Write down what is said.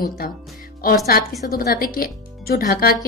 होता। और साथ ही साथ वो बताते हैं कि जो ढाका के